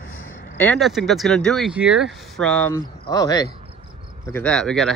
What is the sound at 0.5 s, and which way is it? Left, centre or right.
Speech, centre.